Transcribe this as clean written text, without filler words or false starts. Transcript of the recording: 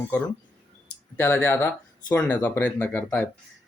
करून त्याला ते आता सोडण्याचा प्रयत्न करतायत.